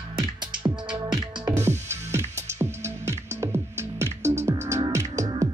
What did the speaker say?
(no speech)